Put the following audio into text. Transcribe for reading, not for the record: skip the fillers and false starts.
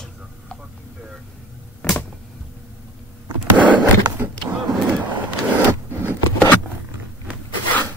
Is a fucking bear.